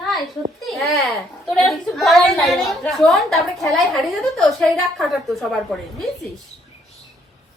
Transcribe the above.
তাই সত্যি? হ্যাঁ। তোর আর কিছু বলার নাই। শোন, তারপরে খেলায় হারিয়ে যেত তো সেই রাগ খাটাতো সবার পরে, বুঝেছিস?